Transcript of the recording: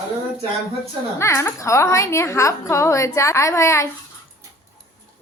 চান হচ্ছে না। না, এখনো খাওয়া হয়নি, হাফ খাওয়া হয়েছে। আয় ভাই আয়।